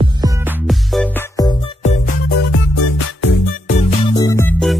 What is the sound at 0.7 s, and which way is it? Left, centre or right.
Music, centre.